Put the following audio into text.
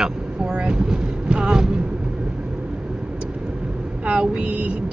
For it. We